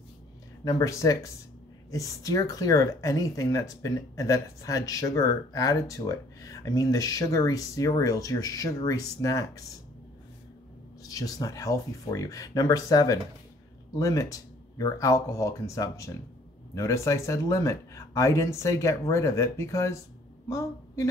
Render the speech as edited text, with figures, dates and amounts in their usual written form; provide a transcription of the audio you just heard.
Number 6 is steer clear of anything that's had sugar added to it. I mean, the sugary cereals, your sugary snacks. It's just not healthy for you. Number 7, limit your alcohol consumption. Notice I said limit. I didn't say get rid of it because, well, you